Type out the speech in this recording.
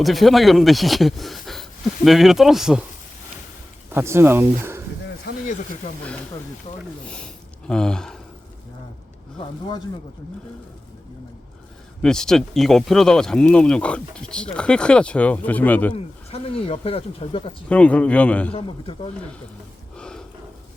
어떻게 표현하기 그런데 이게 내 위로 떨어졌어. 다치진 않았는데. 예전에 산행에서 그렇게 한번 낭떠러지 떨어지려고. 아. 야, 누가 안 도와주면 그거 좀 힘들더라. 일어나기. 근데 진짜 이거 uphill하다가 잘못 넘으면 크게 크게 다쳐요. 조심해야 돼. 조금 산행이 옆에가 좀 절벽같이. 그러면 위험해. 그래서 한번 밑으로 떨어진 적 있거든요.